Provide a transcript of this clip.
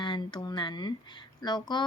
านตรงนั้น แล้วก็